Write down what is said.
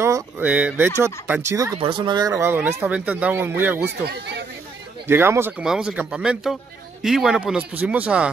De hecho, tan chido que por eso no había grabado. Honestamente andábamos muy a gusto. Llegamos, acomodamos el campamento y bueno, pues nos pusimos a